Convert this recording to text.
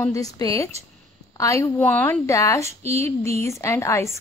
On this page, I want dash eat these and ice.